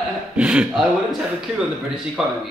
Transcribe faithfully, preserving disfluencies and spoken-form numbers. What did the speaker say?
I wouldn't have a clue on the British economy.